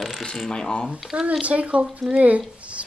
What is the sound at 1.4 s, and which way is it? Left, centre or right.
Speech, right.